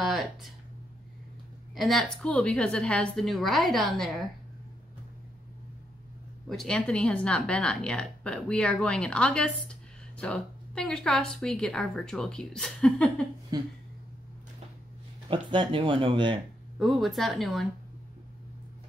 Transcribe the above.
And that's cool because it has the new ride on there, which Anthony has not been on yet, but we are going in August, so fingers crossed we get our virtual queues. What's that new one over there? Ooh, what's that new one?